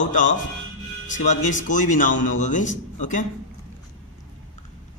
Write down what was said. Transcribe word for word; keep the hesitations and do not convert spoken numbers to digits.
Out of, इसके बाद guys कोई भी नाउन होगा गाइस, ओके।